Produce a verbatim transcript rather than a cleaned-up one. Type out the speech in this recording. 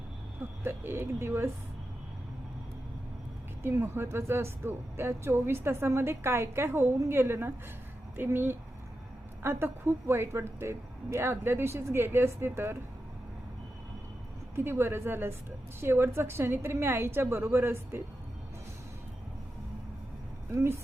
फक्त एक दिवस किती महत्त्वाचा असतो. त्या चोवीस तासामध्ये काय काय होऊन गेलं ना, ते मी आता खूप वाईट वाटते. मी आदल्या दिवशीच गेले असते तर किती बरं झालं असतं. शेवटचा क्षणी तरी मी आईच्या बरोबर असते. मी.